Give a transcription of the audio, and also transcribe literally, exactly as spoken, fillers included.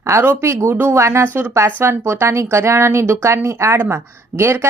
આરોપી ગુડુ વાનાસુર પાસવાન પોતાની કરિયાણાની દુકાનની આડમાં ગેરકાયદેસર.